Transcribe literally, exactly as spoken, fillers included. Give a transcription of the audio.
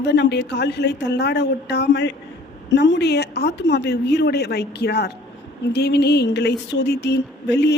அவர் நம்முடைய கால்களை தள்ளாட ஒட்டாமல் நம்முடைய ஆத்மாவை உயிரோடே வைக்கிறார். தேவனே, எங்களை சோதித்தீர், வெளியே.